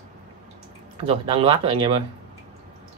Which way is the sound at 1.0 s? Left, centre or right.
Centre.